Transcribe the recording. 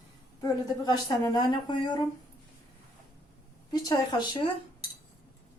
Böyle de birkaç tane nane koyuyorum. Bir çay kaşığı.